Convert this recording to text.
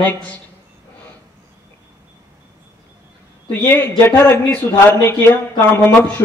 Next. तो ये जठर अग्नि सुधारने के काम हम अब।